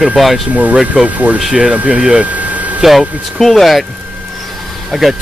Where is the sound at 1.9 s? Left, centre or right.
Right.